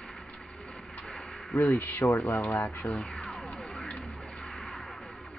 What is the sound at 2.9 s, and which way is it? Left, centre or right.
Speech, left.